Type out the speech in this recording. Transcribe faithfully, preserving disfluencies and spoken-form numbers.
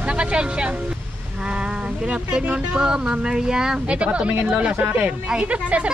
Naka-charge siya. Ah, good afternoon po, Ma'am Maria. Dito ka tumingin, Lola, sa akin. Ay, Sa